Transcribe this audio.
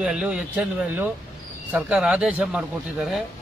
Value, HN value ಸರ್ಕಾರ ಆದೇಶ ಮಾಡಿಕೊಟ್ಟಿದ್ದಾರೆ.